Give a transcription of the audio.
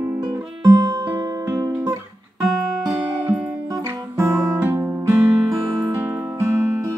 (no speech)